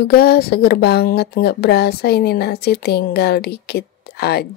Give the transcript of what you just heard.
Juga seger banget, nggak berasa ini nasi tinggal dikit aja.